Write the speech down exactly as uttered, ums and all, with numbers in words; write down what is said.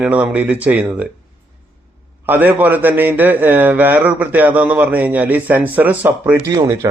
നമ്മൾ ഇതിൽ ചെയ്യുന്നത്. അതേപോലെ തന്നെ ഇതിന്റെ വേറൊരു പ്രത്യേകത എന്ന് പറഞ്ഞു കഴിഞ്ഞാൽ, ഈ sensor separate unit ആണ്.